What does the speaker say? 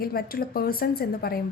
മറ്റുള്ള പേഴ്സൺസ് എന്ന് പറയുമ്പോൾ.